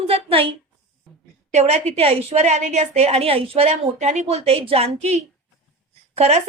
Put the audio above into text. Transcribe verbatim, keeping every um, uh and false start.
समजत नाही. तेवढ्या तिथे ऐश्वर्या आलेली असते आणि ऐश्वर्या मोठ्याने बोलते, जानकी, खरं.